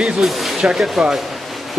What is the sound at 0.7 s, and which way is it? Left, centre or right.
Speech, centre.